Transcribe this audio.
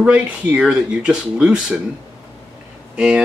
Right here that you just loosen, and